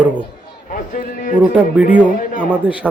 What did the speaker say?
করব। পুরোটা ভিডিও আমাদের সাথে।